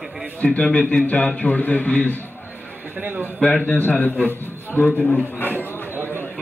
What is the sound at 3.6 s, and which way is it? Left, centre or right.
Speech, left.